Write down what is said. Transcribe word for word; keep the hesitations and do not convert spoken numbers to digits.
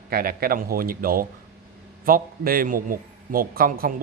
Cài đặt cái đồng hồ nhiệt độ Vox D một một một không không.